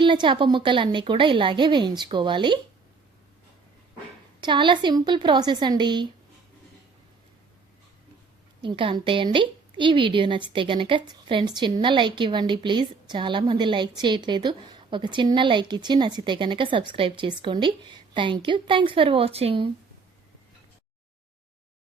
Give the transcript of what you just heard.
చేప ముక్కలన్నీ కూడా ఇలాగే వేయించుకోవాలి. చాలా సింపుల్ ప్రాసెస్ అండి. ఇంకా అంతే అండి. ఈ వీడియో నచ్చితే కనుక ఫ్రెండ్స్ చిన్న లైక్ ఇవ్వండి ప్లీజ్. చాలామంది లైక్ చేయట్లేదు. ఒక చిన్న లైక్ ఇచ్చి నచ్చితే కనుక సబ్స్క్రైబ్ చేసుకోండి. Thank you. Thanks for watching.